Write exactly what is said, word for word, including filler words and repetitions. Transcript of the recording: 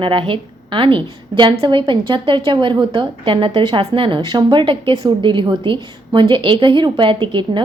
आहेत आणि ज्यांचं वय पंच्याहत्तरच्या वर होतं त्यांना तर शासनानं शंभर टक्के सूट दिली होती, म्हणजे एकही रुपया तिकीट न.